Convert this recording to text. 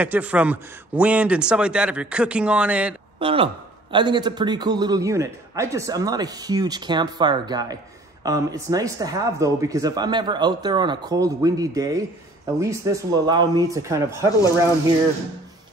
It from wind and stuff like that if you're cooking on it. I don't know. I think it's a pretty cool little unit. I'm not a huge campfire guy. It's nice to have though, because if I'm ever out there on a cold, windy day, at least this will allow me to kind of huddle around here.